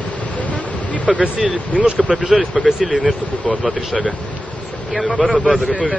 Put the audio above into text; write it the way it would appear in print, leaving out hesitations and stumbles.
И погасили, немножко пробежались, погасили инерцию купола, 2-3 шага. Я База, база, готовить.